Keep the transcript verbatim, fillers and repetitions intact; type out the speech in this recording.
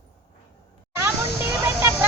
Chamundi Betta.